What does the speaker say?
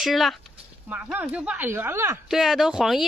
吃了，马上就罢园了。对啊，都黄叶。